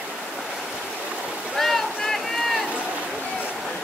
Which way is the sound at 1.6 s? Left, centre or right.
Centre.